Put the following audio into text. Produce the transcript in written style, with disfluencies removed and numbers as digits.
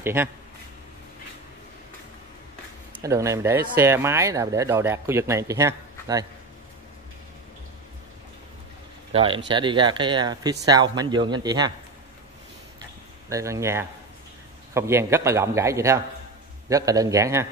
Chị ha. Cái đường này mình để xe máy là để đồ đạc khu vực này chị ha. Đây. Rồi em sẽ đi ra cái phía sau mảnh vườn nha anh chị ha. Đây là nhà, không gian rất là rộng rãi chị thấy không? Rất là đơn giản ha.